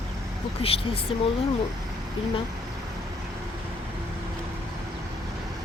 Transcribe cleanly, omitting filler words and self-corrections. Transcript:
Bu kış teslim olur mu bilmem.